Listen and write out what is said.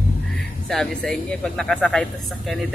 Sabi sa inyo, pag nakasakay ito sa sasakyan ni